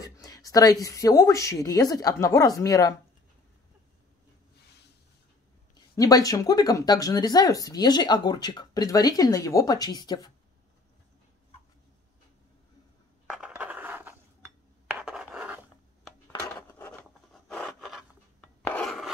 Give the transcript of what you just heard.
Старайтесь все овощи резать одного размера. Небольшим кубиком также нарезаю свежий огурчик, предварительно его почистив.